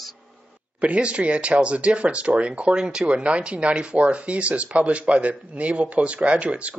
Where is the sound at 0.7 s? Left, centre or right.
Right.